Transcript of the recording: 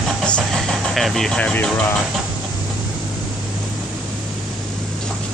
It's heavy, heavy rock.